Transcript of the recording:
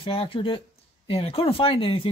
Manufactured it, and I couldn't find anything.